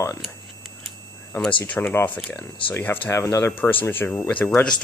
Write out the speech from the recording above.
Unless you turn it off again. So you have to have another person with a registered